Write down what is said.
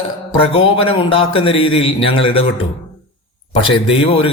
പ്രകോപനമുണ്ടാക്കുന്ന രീതിയിൽ ഞങ്ങൾ ഇടപെട്ടു. പക്ഷേ ദൈവം ഒരു